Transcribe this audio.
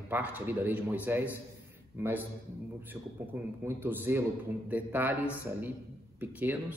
Parte ali da lei de Moisés, mas se ocupam com muito zelo por detalhes ali pequenos.